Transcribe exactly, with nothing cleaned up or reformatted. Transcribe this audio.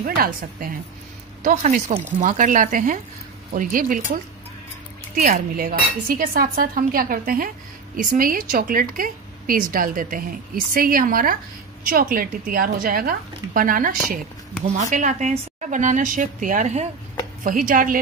भी डाल सकते हैं। तो हम इसको घुमा कर लाते हैं और ये बिल्कुल तैयार मिलेगा। इसी के साथ साथ हम क्या करते हैं, इसमें ये चॉकलेट के पीस डाल देते हैं। इससे ये हमारा चॉकलेट ही तैयार हो जाएगा। बनाना शेक घुमा के लाते हैं। इसे बनाना शेक तैयार है। वही जार ले।